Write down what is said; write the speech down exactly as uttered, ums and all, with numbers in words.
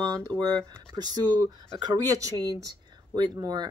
Or pursue a career change with more.